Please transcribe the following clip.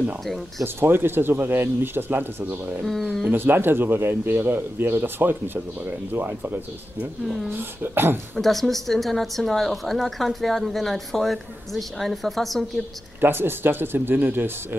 Denkt. Das Volk ist der Souverän, nicht das Land ist der Souverän. Wenn das Land der Souverän wäre, wäre das Volk nicht der Souverän. So einfach ist es. Ne? So. Und das müsste international auch anerkannt werden, wenn ein Volk sich eine Verfassung gibt. Das ist im Sinne des